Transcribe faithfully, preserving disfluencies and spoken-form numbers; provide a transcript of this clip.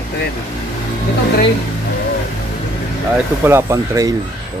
Trail. Ito trail. Ah, ito pala pang trail.